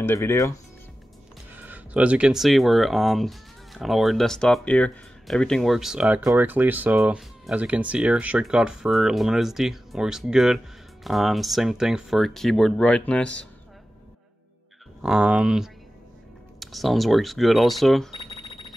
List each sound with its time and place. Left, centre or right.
0.0 s speech: centre
1.5 s speech: centre
15.0 s speech: centre
18.2 s a sound: centre